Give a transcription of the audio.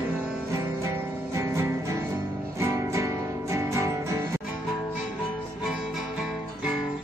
(no speech)